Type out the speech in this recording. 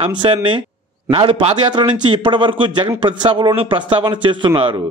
అంశాన్ని నాడు పాదయాత్ర నుంచి ఇప్పటి వరకు జగన్ ప్రతి సభలోనూ ప్రస్తావన చేస్తున్నారు.